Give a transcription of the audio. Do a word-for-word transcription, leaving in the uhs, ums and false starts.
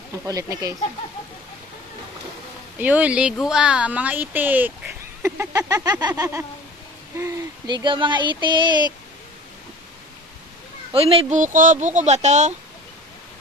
Ang kulit ni Case. Ayun, ligo ah, mga itik. Ligo mga itik. Uy, may buko. Buko ba to?